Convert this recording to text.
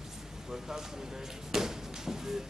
Welcome to the